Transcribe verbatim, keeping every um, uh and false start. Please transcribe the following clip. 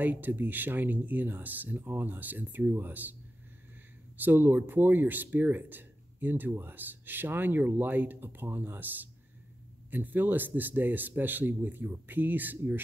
To be shining in us and on us and through us. So, Lord, pour your Spirit into us. Shine your light upon us and fill us this day, especially with your peace, your